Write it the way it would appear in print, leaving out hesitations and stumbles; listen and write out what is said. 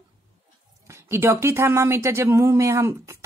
कि डॉक्टरी थर्मामीटर जब मुंह में हम